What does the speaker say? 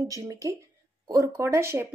ஜிமிக்கி ஒரு கொடை ஷேப்பில்.